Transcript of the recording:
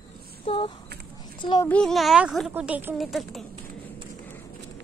तो चलो अभी नया घर को देखने चलते हैं।